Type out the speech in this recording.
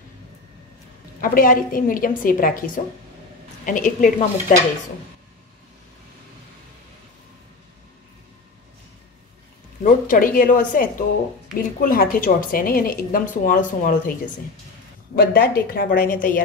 આપણે આ રીતે મીડિયમ શેપ રાખીશું અને એક પ્લેટમાં મૂકતા જઈશું. લોટ ચડી ગયેલો હશે તો બિલકુલ હાથે ચોંટશે નહીં અને એકદમ સુંવાળો સુંવાળો થઈ જશે. બધા જ ઢેખરા વળાઈને તૈયાર.